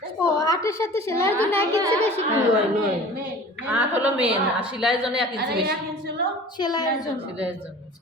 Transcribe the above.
ও, 8-এর সাথে সেলাইয়ের জন্য 1 ইঞ্চি বেশি। হ্যাঁ। 9। 8 হলো মেন, আর সেলাইয়ের জন্য 1 ইঞ্চি বেশি। সেলাইয়ের জন্য। সেলাইয়ের জন্য।